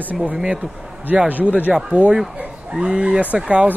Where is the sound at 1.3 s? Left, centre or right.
Right.